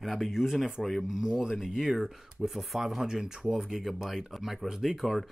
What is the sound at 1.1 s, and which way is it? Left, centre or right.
Speech, centre.